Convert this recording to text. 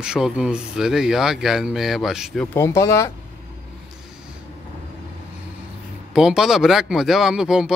Olduğunuz üzere yağ gelmeye başlıyor. Pompala. Pompala, bırakma. Devamlı pompala.